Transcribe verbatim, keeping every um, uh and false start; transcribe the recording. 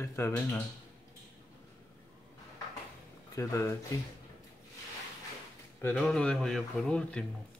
Esta vena, que es la de aquí. Pero lo dejo yo por último.